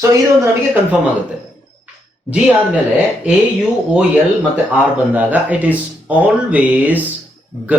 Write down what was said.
So ಇದು ಒಂದು ನಮಗೆ ಕನ್ಫರ್ಮ್ ಆಗುತ್ತೆ. ಜಿ ಆದ್ಮೇಲೆ A, U, O, L ಮತ್ತೆ ಆರ್ ಬಂದಾಗ it is always ಗ.